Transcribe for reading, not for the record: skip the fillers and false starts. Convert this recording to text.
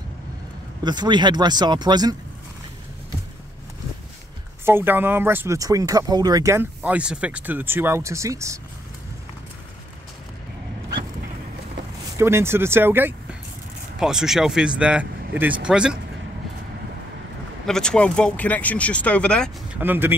With the three headrests are present. Fold down armrest with a twin cup holder again, isofix to the two outer seats. Going into the tailgate, parcel shelf is there, it is present. Another 12 volt connection just over there, and underneath.